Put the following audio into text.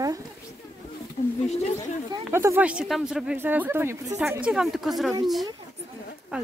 No to właśnie, tam zrobię zaraz to. Tak, gdzie wam tylko zrobić?